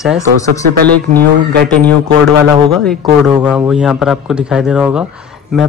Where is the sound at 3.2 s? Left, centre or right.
Centre.